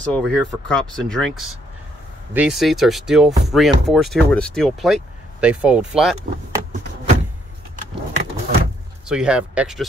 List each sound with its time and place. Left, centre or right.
0.0 s speech: centre
8.1 s vehicle: centre
9.0 s speech: centre